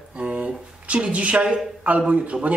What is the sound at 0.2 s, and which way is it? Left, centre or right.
Speech, right.